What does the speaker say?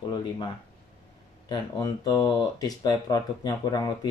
Dan untuk display produknya kurang lebih